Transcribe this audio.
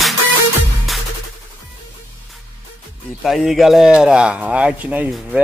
E tá aí, galera, a arte na